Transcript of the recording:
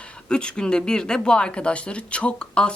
3 günde bir de bu arkadaşları çok az.